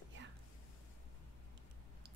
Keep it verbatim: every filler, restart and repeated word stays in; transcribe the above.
Yeah.